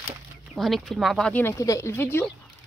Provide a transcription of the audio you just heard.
وهنقفل مع بعضينا كده الفيديو.